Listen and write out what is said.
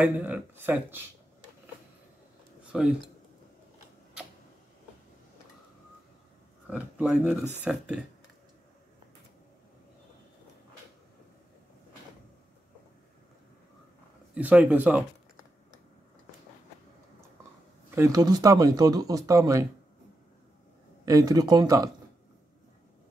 Airliner 7. Isso aí. Airliner 7. Isso aí, pessoal. Tem todos os tamanhos, todos os tamanhos. Entre em contato.